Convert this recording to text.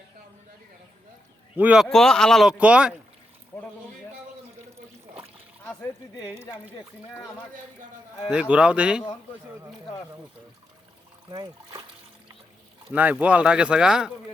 We অক্ক আলাল অক্ক। আছে, তুই দেখিস, আমি দেখছি না আমার। দেখি ঘোরাও দেখি। নাই, বোয়ালটা গেছে গা।